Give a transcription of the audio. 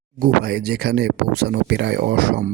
গুহায়, যেখানে পৌঁছানো প্রায় অসম্ভব।